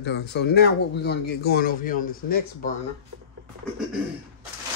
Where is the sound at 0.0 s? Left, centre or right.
Left.